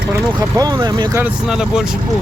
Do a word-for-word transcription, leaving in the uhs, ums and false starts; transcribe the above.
Порнуха полная, мне кажется, надо больше.